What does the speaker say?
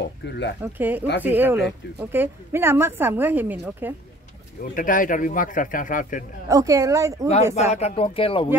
Kyllä. Okei, 1 euro. Lasista tehty. Okei. Minä maksan myöhemmin, okei. Joo, tätä ei tarvi maksaa, sä saat sen. Okei, yhdessä. Mä laitan tuon kellon.